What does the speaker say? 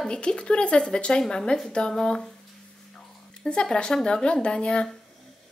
Składniki, które zazwyczaj mamy w domu. Zapraszam do oglądania.